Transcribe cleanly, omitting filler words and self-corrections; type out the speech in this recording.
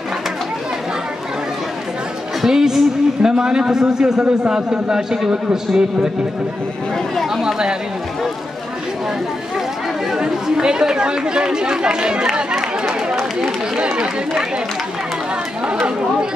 Please मेहमान खुसूसी और सदर साहब से गुजारिश है कि वो तशरीफ रखें।